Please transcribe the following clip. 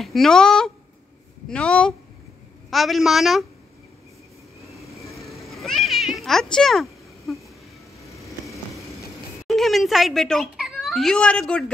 No, no, I will mana. Acha. Bring him inside, Beto. You are a good